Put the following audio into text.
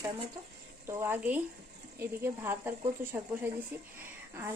মতো। তো আগেই এদিকে ভাত আর কচু শাক বসাই দিছি। আর